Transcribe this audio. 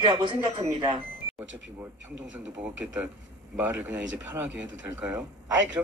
라고 생각합니다. 어차피 뭐 형 동생도 먹었겠다 말을 그냥 이제 편하게 해도 될까요? 아이, 그럼.